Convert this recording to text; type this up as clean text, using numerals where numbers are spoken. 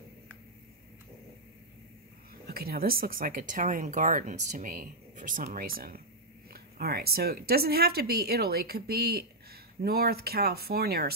Okay, now this looks like Italian gardens to me for some reason. All right, so it doesn't have to be Italy. It could be North California or